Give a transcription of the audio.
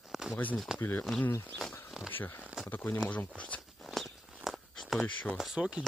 В магазине купили. Вообще, вот такой не можем кушать. Что еще? Соки.